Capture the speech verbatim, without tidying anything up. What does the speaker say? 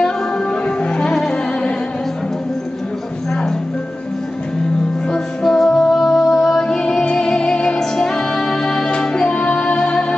Your hand for four years and I.